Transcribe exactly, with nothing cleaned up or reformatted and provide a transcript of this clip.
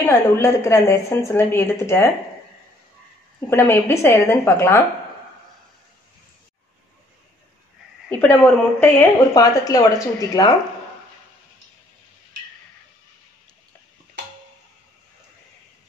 நான் அந்த உள்ளே இருக்கிற அந்த எசன்ஸ் எல்லாம் இப்படி எடுத்துட்டேன். இப்போ நம்ம எப்படி செய்கிறதுன்னு பார்க்கலாம். இப்போ நம்ம ஒரு முட்டையை ஒரு பாத்திரத்தில் உடச்சி ஊற்றிக்கலாம்.